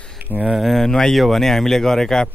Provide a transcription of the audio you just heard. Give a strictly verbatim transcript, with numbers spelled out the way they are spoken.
नुहाइयो भने हामीले गरेका।